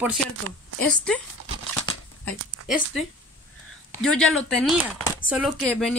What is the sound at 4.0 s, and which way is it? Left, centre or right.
Speech, centre.